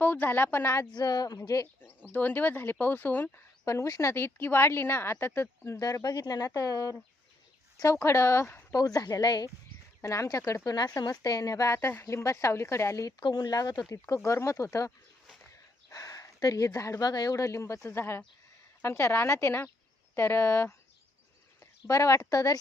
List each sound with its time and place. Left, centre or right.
0.0 s speech: left
0.9 s speech: left
2.0 s speech: left
3.7 s speech: left
4.1 s speech: left
5.8 s speech: left
8.7 s speech: left
10.0 s speech: left
12.0 s speech: left
13.1 s speech: left
14.3 s speech: left
15.9 s a sound: left
17.0 s speech: left
17.3 s speech: left